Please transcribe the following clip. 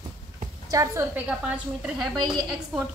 400 रुपये का 5 मीटर है भाई। ये एक्सपोर्ट।